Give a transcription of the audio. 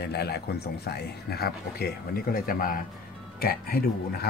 หลายๆคนสงสัยนะครับโอเควันนี้ก็เลยจะมาแกะให้ดูนะครับ